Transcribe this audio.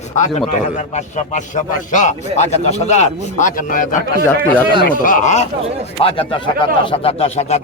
কেজির মতো হবে। 500, 500, 500, আগে 10,000, আগে 9,000। 8 কেজি, 8 কেজি, 8 কেজির মতো। আগে 10,000, 10,000, 10,000।